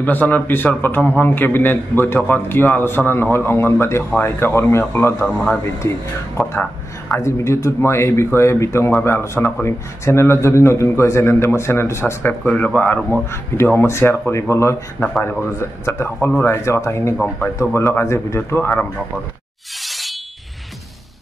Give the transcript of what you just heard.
নিৰ্বাচনৰ পিছৰ প্ৰথমখন কেবিনেট বৈঠকত কিয় আলোচনা নহ'ল অংগনবাদী সহায়িকা কৰ্মীসকলৰ দৰমহা বৃদ্ধিৰ কথা? আজিৰ ভিডিঅ'টোত মই এই বিষয়ে বিতংভাৱে আলোচনা কৰিম। চেনেলত যদি নতুনকৈ আহিছে, তেন্তে মোৰ চেনেলটো ছাবস্ক্ৰাইব কৰি ল'ব আৰু মোৰ ভিডিঅ'সমূহ শ্বেয়াৰ কৰিবলৈ নাপাহৰিব, যাতে সকলো ৰাইজে কথাখিনি গম পায়। তো ব'লক, আজিৰ ভিডিঅ'টো আৰম্ভ কৰোঁ।